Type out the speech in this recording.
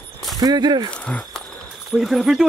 Woi, Adrian. Woi, Adrian, pintu.